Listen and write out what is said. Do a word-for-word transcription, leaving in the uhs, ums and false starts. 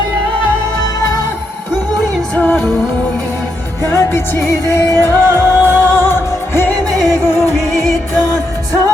우린 서로의 별빛이 되어 헤매고 있던.